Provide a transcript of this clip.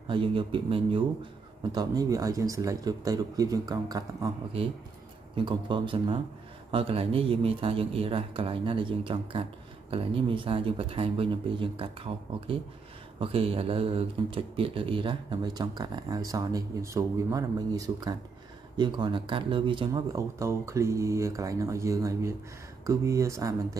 ហើយយើងយកពាក្យ menu បន្ទាប់នេះវាឲ្យយើង select រូបផ្ទៃរូបភាពយើងចង់កាត់ទាំងអស់។ OK យើង confirm សិនមកហើយកន្លែងនេះយើងមានថាយើង erase កន្លែងណាដែលយើងចង់កាត់កន្លែងនេះមានថាយើងបន្ថែមវិញនៅពេលយើងកាត់ខុស។ OK ឥឡូវខ្ញុំចុចពាក្យលើ erase ដើម្បីចង់កាត់ឲ្យអាវសនេះយើងស៊ូវាមកដើម្បីងាយស្រួលកាត់យើងគ្រាន់តែកាត់លើវាចឹងមកវា auto clear កន្លែងហ្នឹងឲ្យយើងហើយវាគឺវាស្អាតមែនទែន។